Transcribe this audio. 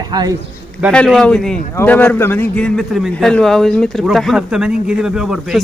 اهي ب 40 حلو أوي. جنيه. ده ب 80 جنيه المتر من ده. حلو قوي المتر بتاعها. وربنا ب 80 جنيه ببيعه ب 40.